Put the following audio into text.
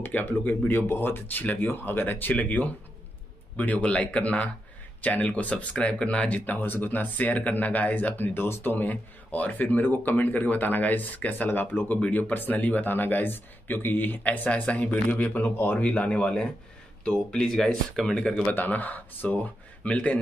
कि आप लोग को वीडियो बहुत अच्छी लगी हो। अगर अच्छी लगी हो वीडियो को लाइक करना, चैनल को सब्सक्राइब करना, जितना हो सके उतना शेयर करना गाइज अपने दोस्तों में, और फिर मेरे को कमेंट करके बताना गाइज कैसा लगा आप लोगों को वीडियो, पर्सनली बताना गाइज, क्योंकि ऐसा ऐसा ही वीडियो भी अपन लोग और भी लाने वाले हैं। तो please guys comment करके बताना। सो मिलते हैं।